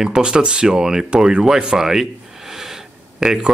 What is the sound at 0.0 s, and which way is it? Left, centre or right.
Speech, centre.